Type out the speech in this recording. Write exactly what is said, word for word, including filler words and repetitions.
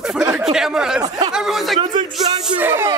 For their cameras. Everyone's like, that's exactly what